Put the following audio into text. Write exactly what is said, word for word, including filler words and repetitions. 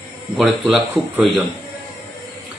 গড়ে তোলা খুব প্রয়োজন।